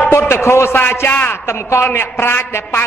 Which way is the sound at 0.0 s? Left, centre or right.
Left.